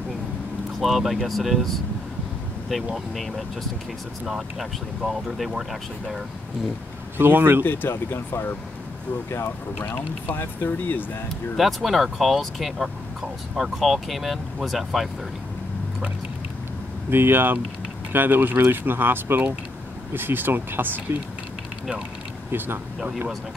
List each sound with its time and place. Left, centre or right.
0.7 s speech: centre
4.3 s speech: centre
7.2 s speech: right
7.6 s speech: left
11.5 s speech: centre
17.1 s speech: right
22.9 s speech: centre